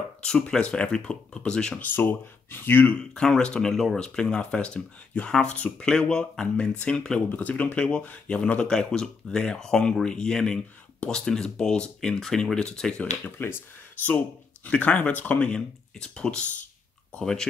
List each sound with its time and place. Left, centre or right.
0.2 s speech: centre
1.8 s speech: left
3.2 s speech: centre
3.7 s speech: centre
7.2 s speech: left
13.0 s speech: left; by 17.5 s centre